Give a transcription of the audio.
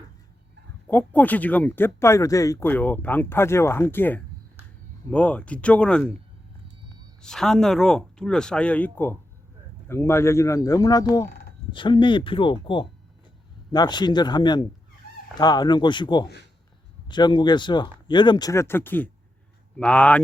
곳곳이 지금 갯바위로 되어 있고요. 방파제와 함께 뭐 뒤쪽으로는 산으로 둘러싸여 있고 정말 여기는 너무나도 설명이 필요 없고 낚시인들 하면 다 아는 곳이고 전국에서 여름철에 특히 많이.